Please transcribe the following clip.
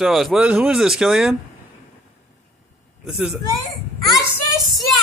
Show us. Who is this, Killian? This is.